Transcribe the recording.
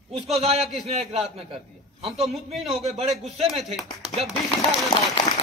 उसको ज़ाया किसने एक रात में कर दिया? हम तो मुतमईन हो गए, बड़े गुस्से में थे जब डीसी साहब ने बात की।